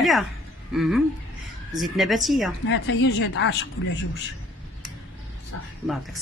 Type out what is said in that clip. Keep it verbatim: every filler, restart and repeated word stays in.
عليها. مهم. زيت نباتيه. حتى هي جاد عاشق ولا جوج، صافي. الله يعطيك.